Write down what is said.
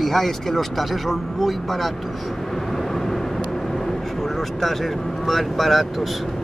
Hija, es que los tases son muy baratos. Son los tases más baratos.